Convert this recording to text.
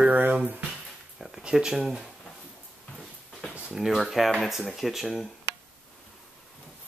Room, got the kitchen, some newer cabinets in the kitchen.